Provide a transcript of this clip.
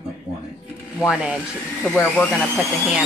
1 inch. 1 inch to where we're going to put the